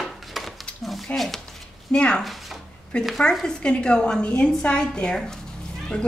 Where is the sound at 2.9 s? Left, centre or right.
Centre.